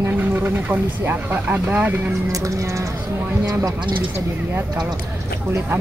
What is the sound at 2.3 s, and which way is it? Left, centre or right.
Speech, right.